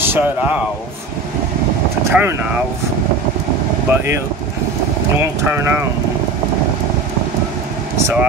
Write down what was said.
Shut off to turn off, but it won't turn on. So